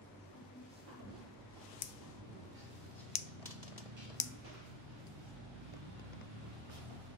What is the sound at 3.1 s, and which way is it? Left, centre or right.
Typewriter, centre.